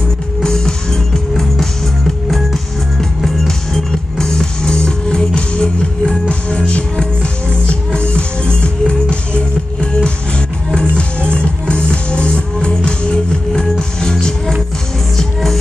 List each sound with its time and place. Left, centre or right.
0.4 s music: centre
2.2 s music: centre; by 7.1 s left
8.1 s music: left